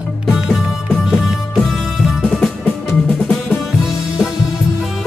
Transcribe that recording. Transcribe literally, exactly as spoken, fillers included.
(no speech)